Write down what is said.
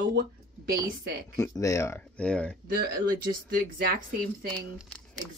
Basic. They are. They are. They're just the exact same thing.